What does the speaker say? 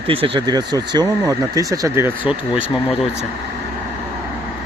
1907-1908 році.